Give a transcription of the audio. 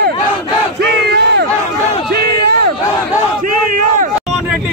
Mohan Reddy.